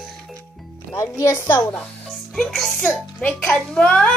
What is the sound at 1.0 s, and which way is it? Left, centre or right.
Speech, left.